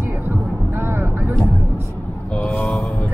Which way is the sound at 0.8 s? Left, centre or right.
Right.